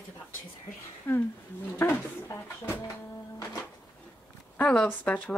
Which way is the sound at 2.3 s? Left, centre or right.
Left.